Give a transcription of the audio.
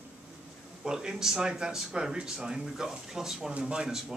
Well, inside that square root sign, we've got a plus 1 and a minus 1.